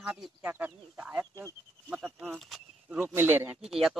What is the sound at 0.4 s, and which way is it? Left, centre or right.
Speech, right.